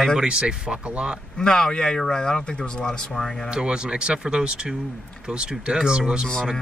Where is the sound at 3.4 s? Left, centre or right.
Right.